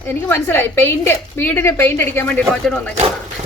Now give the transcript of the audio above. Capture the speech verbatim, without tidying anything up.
എനിക്ക് മനസ്സിലായി, പെയിന്റ്, വീടിന് പെയിന്റ് അടിക്കാൻ വേണ്ടി വാങ്ങിച്ചോണ്ട് വന്നേക്കുന്നതാ.